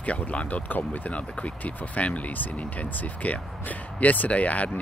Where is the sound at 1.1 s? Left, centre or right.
Left.